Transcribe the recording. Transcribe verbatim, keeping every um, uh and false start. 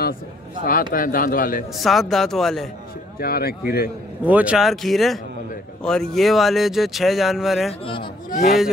सात हैं दांत वाले। सात दांत वाले, चार हैं खीरे। वो चार खीरे। और ये वाले जो छह जानवर हैं, ये जो।